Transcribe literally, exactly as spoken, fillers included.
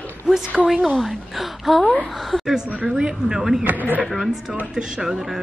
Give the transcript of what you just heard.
What's going on? Huh? There's literally no one here because everyone's still at the show that I